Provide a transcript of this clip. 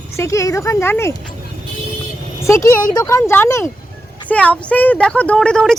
সে কি এই দোকান জানে? সে কি এই দোকান জানে? সে দেখো দৌড়ে দৌড়ে।